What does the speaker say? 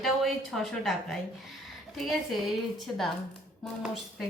এটা ওই 600 টাকায়, ঠিক আছে? এই হচ্ছে দাম মোমোস থেকে।